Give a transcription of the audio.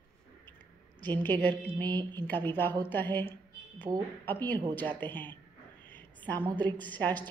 जिनके घर में इनका विवाह होता है वो अमीर हो जाते हैं। सामुद्रिक शास्त्र।